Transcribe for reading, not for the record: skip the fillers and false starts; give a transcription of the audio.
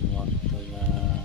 Waktunya.